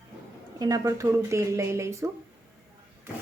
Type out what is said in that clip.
એના પર થોડું તેલ લઈ લઈશું.